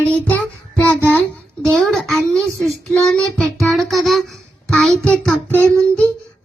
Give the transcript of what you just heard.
అడిగితే, బ్రదర్, దేవుడు అన్ని సృష్టిలోనే పెట్టాడు కదా, తాగితే తప్పేముంది?